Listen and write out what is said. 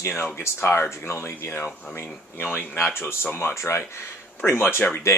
You know, gets tired. You can only, you know, I mean, you only eat nachos so much, right? Pretty much every day.